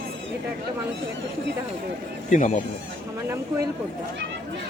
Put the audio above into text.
এটা একটা মানুষের একটা সুবিধা হবে এটা। কি নাম আপনার? আমার নাম কোয়েল পোদ্দার।